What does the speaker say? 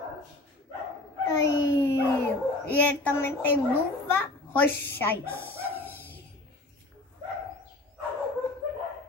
Aí, e ele também tem luva roxas.